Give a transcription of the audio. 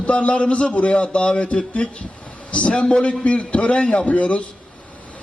Muhtarlarımızı buraya davet ettik. Sembolik bir tören yapıyoruz.